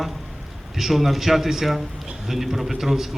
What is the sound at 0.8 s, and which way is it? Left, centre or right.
A man's voice, centre.